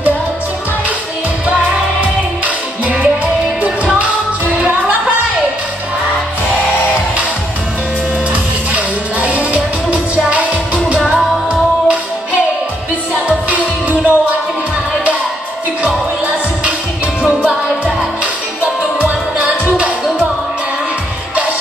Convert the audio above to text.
เดิมจะไม่เปลี่ยนไป ยังไงก็พร้อมจะรักใคร แต่เวลายังงั้นหัวใจของเรา Hey, this type of feeling, you know I can hide that. จะขอเวลาสักนิด Can you provide that? You got the one นานเท่าไหร่ก็รอนะแต่